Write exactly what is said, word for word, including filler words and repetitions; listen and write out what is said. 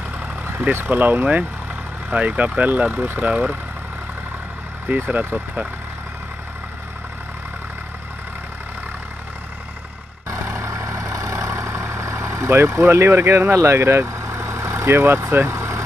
Disc पलाव में high का पहला, दूसरा और तीसरा, चौथा। भाई पूरा लीवर के ना लग रहा, ये बात से।